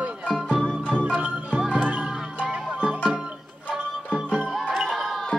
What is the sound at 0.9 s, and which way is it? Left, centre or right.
Music, right.